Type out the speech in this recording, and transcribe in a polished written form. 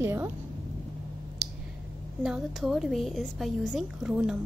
Clear? Now the third way is by using row number.